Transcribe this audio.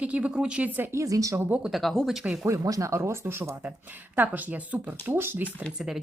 Який викручується, і з іншого боку така губочка, якою можна розтушувати. Також є супертуш 239.